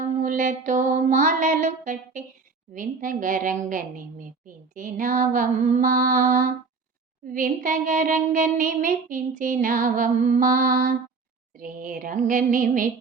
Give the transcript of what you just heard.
ములతో మాలలు కట్టి వింతగా రంగని మెప్పించినావమ్మా, వింతగా రంగని మెప్పించినావమ్మా, శ్రీరంగని.